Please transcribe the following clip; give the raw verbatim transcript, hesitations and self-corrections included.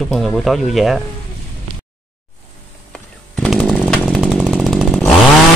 Chúc mọi người buổi tối vui vẻ.